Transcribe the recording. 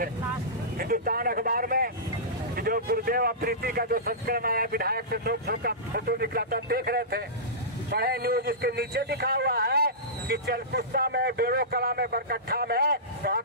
हिंदुस्तान अखबार में जो गुरुदेव प्रीति का जो संस्करण आया, विधायक से नोक झोंक का फोटो निकला था, देख रहे थे, पढ़े न्यूज, इसके नीचे लिखा हुआ है कि चलकुस्ता में, बेड़ो कला में, बरकट्ठा में वहाँ।